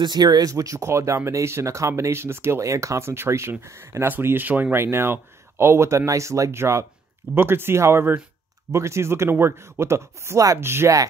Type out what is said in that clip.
This here is what you call domination, a combination of skill and concentration, and that's what he is showing right now. Oh, with a nice leg drop. Booker T, however, Booker T is looking to work with the flapjack.